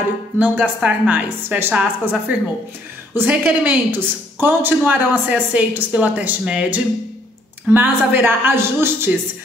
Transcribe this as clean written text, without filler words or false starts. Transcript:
Não gastar mais, fecha aspas, afirmou. Os requerimentos continuarão a ser aceitos pelo Atestmed, mas haverá ajustes.